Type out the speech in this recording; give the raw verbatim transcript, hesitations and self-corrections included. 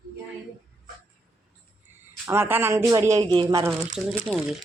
અમારા કાનાની દિવાળી આવી ગઈ. મારો ચુંદડી ક્યાં ગઈ?